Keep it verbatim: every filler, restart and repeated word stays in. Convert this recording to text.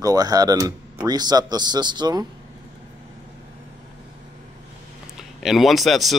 Go ahead and reset the system. And once that system